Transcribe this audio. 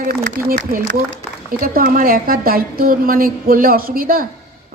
মিটিংয়ে ফেলবো, এটা তো আমার একার দায়িত্ব, মানে করলে অসুবিধা।